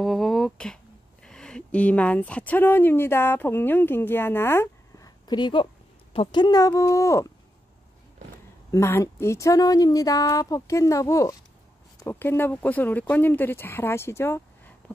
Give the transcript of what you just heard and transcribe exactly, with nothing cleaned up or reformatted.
이렇게 이만 사천 원입니다. 복륜 긴기아난. 그리고 버켓러브 만 이천 원입니다. 버켓러브. 버켓러브 꽃은 우리 꽃님들이 잘 아시죠?